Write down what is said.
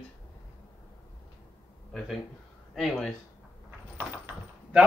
I think. Anyways. That